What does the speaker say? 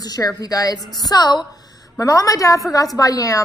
To share with you guys. So, my mom and my dad forgot to buy yam.